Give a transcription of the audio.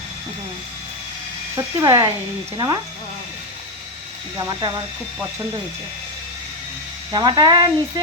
হ্যাঁ, সত্যি ভাই নিয়েছে না মা? জামাটা আমার খুব পছন্দ হয়েছে। জামাটা নিচে।